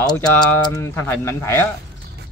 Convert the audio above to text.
Cho thân hình mạnh khỏe.